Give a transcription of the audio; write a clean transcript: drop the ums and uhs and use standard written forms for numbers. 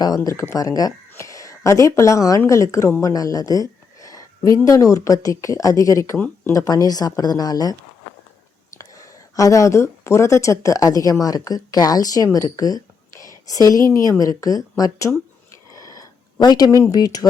வந்திருக்கு பாருங்கள். அதே போல் ஆண்களுக்கு ரொம்ப நல்லது. விந்தணு உற்பத்திக்கு அதிகரிக்கும் இந்த பன்னீர் சாப்பிட்றதுனால. அதாவது புரதச்சத்து அதிகமாக இருக்குது, கால்சியம் இருக்குது, செலீனியம் இருக்குது மற்றும் வைட்டமின் B12.